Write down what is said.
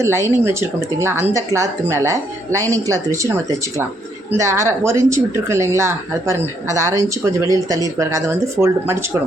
Lining வச்சுருக்கோம் பார்த்தீங்களா, அந்த கிளாத் மேலே லைனிங் கிளாத் வச்சு நம்ம தைச்சிக்கலாம். இந்த 1 இன்ச்சு விட்டுருக்கோம் இல்லைங்களா, அது பாருங்கள், அது அரை இன்ச்சு கொஞ்சம் வெளியில் தள்ளி இருக்கு பாருங்க, அதை வந்து ஃபோல்டு மடிச்சுக்கணும்.